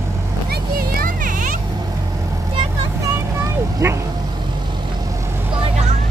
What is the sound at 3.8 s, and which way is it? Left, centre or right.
Vehicle, right.